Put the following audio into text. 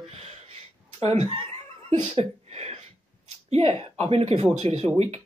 So, yeah, I've been looking forward to this all week.